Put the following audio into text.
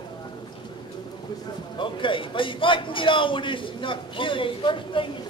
Okay, but if I can get on with this and not kill you. First thing you